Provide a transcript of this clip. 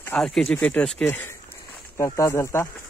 Arc educators के करता धरता।